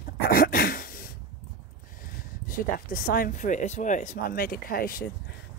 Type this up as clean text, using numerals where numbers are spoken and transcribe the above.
Should have to sign for it as well, it's my medication.